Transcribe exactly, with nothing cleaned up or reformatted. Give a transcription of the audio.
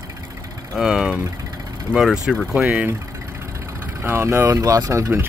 Um, the motor's super clean. I don't know, the last time it's been